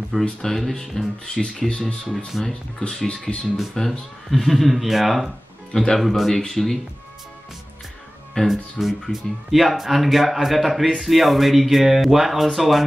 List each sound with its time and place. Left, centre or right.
0.1 s speech: centre
0.5 s speech: centre; by 2.0 s left
2.3 s speech: centre
2.8 s speech: left
3.3 s speech: centre
3.8 s speech: centre
4.3 s speech: centre
5.7 s speech: centre
5.9 s speech: centre
8.5 s speech: centre